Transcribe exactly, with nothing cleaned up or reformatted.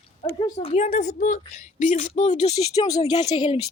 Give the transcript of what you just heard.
Arkadaşlar, bir anda futbol bir futbol videosu istiyor musunuz? Gel çekelim.